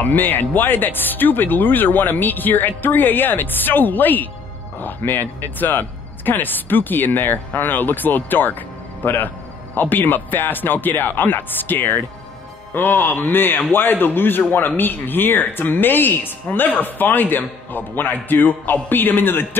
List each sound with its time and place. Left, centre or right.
0.0 s speech: left